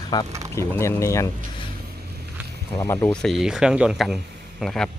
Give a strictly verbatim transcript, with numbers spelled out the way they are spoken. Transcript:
ครับ ผิวเนียนๆ เรามาดูสีเครื่องยนต์กันนะครับ